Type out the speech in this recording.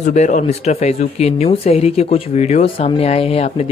जुबैर और मिस्टर फैजू की न्यू सहरी के कुछ वीडियो सामने आए हैं। आपने।